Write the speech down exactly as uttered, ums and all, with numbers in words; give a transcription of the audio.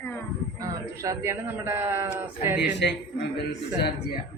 ആ, തുഷാർജിയാണ് നമ്മുടെ സ്റ്റേറ്റ് അധ്യക്ഷൻ പിന്നെ തുഷാർജിയ.